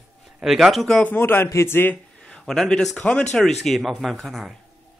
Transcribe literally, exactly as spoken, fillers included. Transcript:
Elgato kaufen und einen P C. Und dann wird es Commentaries geben auf meinem Kanal.